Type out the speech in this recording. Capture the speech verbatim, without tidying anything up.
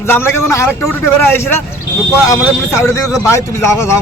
আমরা কেন আরেকটা উঠে বেড়া আইসিরা আমরা মানে চাবিটা দিয়ে, ভাই তুমি যাও যাও।